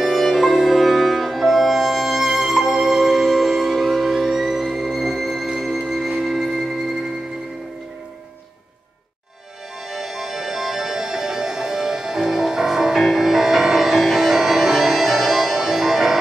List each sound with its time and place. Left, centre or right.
0.0 s music: centre
9.8 s music: centre